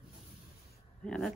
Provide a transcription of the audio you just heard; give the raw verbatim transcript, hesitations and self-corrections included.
Yeah, that's